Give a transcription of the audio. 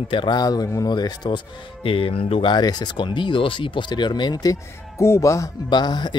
Enterrado en uno de estos lugares escondidos, y posteriormente Cuba va